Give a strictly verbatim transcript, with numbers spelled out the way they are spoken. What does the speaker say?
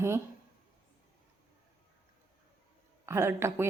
हळद टाकूया.